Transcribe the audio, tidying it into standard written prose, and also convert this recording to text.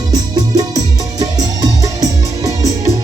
(no speech)